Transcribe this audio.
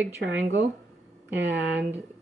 Triangle, and